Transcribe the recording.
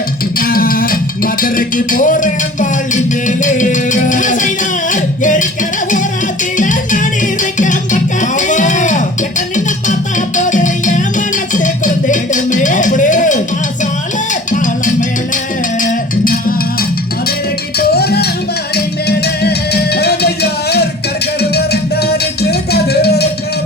நான் மதுரைக்கு போறேன் வாலி மேலே. செய்தார் எரிக்கர ஓராத்தில நான் இருக்கேன் பக்கத்தில. ஆமா. எட்ட நின்னு பார்த்தா போது என் மனசு குளிர்ந்திடுமே. அப்படியே. மாசால பாலம் மேல நான் மதுரைக்கு போறேன் வாலி மேல. யார் கற்கரு வரண்டாரிச்சு கதிர.